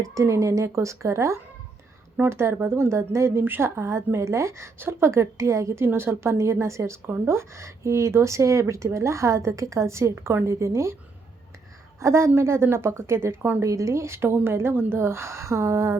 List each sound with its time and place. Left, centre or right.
0.0 s a woman's voice: right
5.8 s a woman's voice: right
11.9 s a woman's voice: right
13.6 s a woman's voice: right